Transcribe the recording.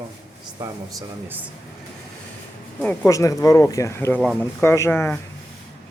Ставимо все на місце. Ну, кожних 2 роки регламент каже.